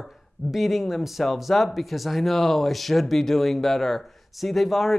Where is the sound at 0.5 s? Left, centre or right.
Centre.